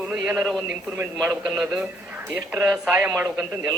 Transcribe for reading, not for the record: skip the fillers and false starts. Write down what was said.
ಏನಾರ ಒಂದು ಇಂಪ್ರೂವ್ಮೆಂಟ್ ಮಾಡ್ಬೇಕನ್ನೋದು, ಎಷ್ಟರ ಸಹಾಯ ಮಾಡ್ಬೇಕಂತಂದು.